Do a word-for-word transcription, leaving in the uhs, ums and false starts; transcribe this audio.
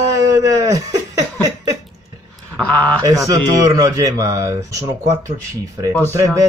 Ah, È il suo turno, Gemma. Sono quattro cifre. Potrebbe.